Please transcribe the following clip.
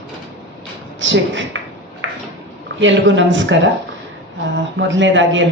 Check. ಎಲ್ರಿಗೂ ನಮಸ್ಕಾರ. ಮೊದಲನೇದಾಗಿ.